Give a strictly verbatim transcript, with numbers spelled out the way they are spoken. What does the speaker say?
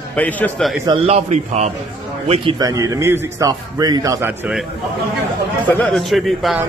But it's just a, it's a lovely pub, wicked venue. The music stuff really does add to it. So look at the tribute band.